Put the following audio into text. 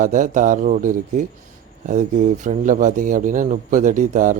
தார் ரோடு இருக்குது. அதுக்கு ஃப்ரண்டில் பார்த்தீங்க அப்படின்னா 30 அடி தார்.